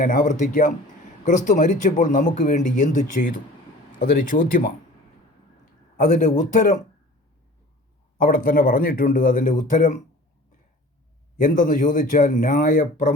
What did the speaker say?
ഞാൻ ആവർത്തിക്കാം. ക്രിസ്തു മരിച്ചപ്പോൾ നമുക്ക് വേണ്ടി എന്തു ചെയ്തു? അതൊരു ചോദ്യമാണ്. അതിന്റെ ഉത്തരം അവിടെ തന്നെ പറഞ്ഞിട്ടുണ്ട്. അതിന്റെ ഉത്തരം എന്തെന്ന് ചോദിച്ചാൽ.